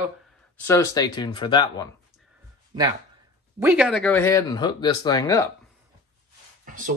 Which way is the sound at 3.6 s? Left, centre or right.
Centre.